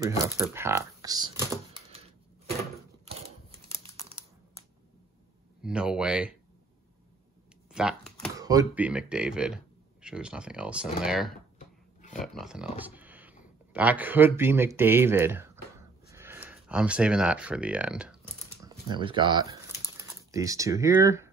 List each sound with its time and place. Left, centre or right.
0.4 s speech: centre
3.1 s crumpling: centre
5.6 s speech: centre
7.7 s speech: centre
16.1 s a sound: centre